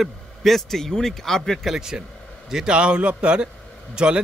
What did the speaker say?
Best unique update collection, যেটা হলো আপনার জলের।